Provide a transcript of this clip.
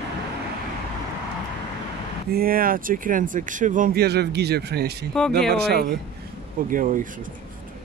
Ja cię kręcę, krzywą wieżę w Gizie przenieśli. Pogięło do Warszawy. Pogięło ich wszystkich.